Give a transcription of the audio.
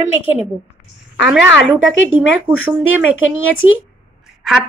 মেখে নেব। আমরা আলুটাকে ডিমের কুসুম দিয়ে মেখে নিয়েছি। হাতে।